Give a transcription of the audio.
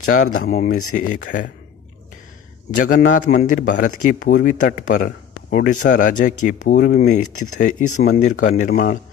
चार धामों में से एक है। जगन्नाथ मंदिर भारत के पूर्वी तट पर ओडिशा राज्य के पूर्व में स्थित है। इस मंदिर का निर्माण।